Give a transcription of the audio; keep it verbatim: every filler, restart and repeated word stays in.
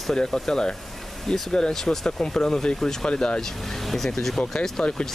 Vistoria cautelar. Isso garante que você está comprando um veículo de qualidade, isento de qualquer histórico de